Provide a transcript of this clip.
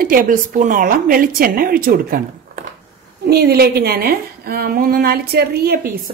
Table സ്പൂണോളം വെളിച്ചെണ്ണ ഒഴിച്ചു കൊടുക്കണം. ഇനി ഇതിലേക്ക് ഞാൻ 3-4 ചെറിയ പീസ്